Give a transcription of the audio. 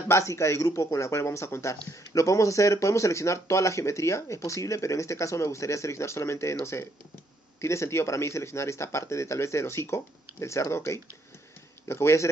Básica del grupo con la cual vamos a contar. Lo podemos hacer, podemos seleccionar toda la geometría, es posible, pero en este caso me gustaría seleccionar solamente, no sé, tiene sentido para mí seleccionar esta parte de tal vez del hocico, del cerdo, ok. Lo que voy a hacer